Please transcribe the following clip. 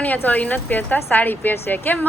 ચણિયા ચોળી નથી પહેરતા, સાડી પહેરશે. કેમ?